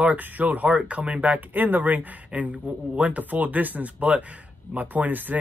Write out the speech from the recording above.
Clark showed heart coming back in the ring and went the full distance. But my point is today.